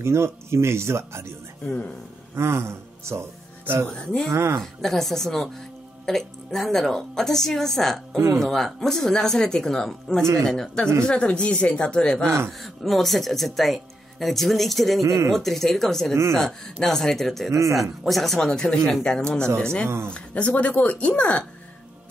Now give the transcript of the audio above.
のイメージではあるよね。うん、そう。そうだね。だからさ、なんだろう、私はさ、思うのは、もちろん流されていくのは間違いないの。だからそれは多分人生に例えれば、もう私たちは絶対、なんか自分で生きてるみたいに思ってる人がいるかもしれないけど、実は流されてるというかさ、お釈迦様の手のひらみたいなもんなんだよね。そこでこう、今、